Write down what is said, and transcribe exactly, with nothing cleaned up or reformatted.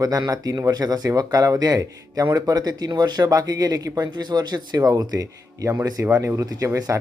पदांना तीन वर्षाचा सेवक कालावधी आहे. त्यामुळे परत ते तीन वर्ष बाकी गेले की पंचवीस वर्षच सेवा उरते. यामुळे सेवानिवृत्तीचे वय साठ.